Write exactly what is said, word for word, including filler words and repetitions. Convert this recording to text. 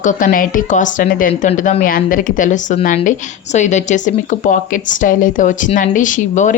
ఒక్కొక్క nightie cost అనేది ఎంత ఉంటుందో మీ అందరికీ తెలుస్తుందండి. సో ఇది వచ్చేసి మీకు పాకెట్ స్టైల్ అయితే వచ్చిందండి. షిబోరి.